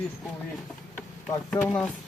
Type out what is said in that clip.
Відповідь. Так, це у нас.